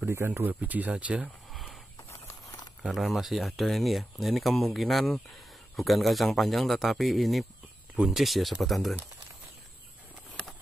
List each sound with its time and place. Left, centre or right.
0.4 s speech: right
1.5 s a sound: centre
2.9 s speech: centre
7.9 s speech: centre
8.2 s speech: centre